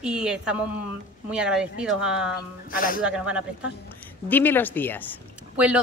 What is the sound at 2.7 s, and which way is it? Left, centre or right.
Speech, left.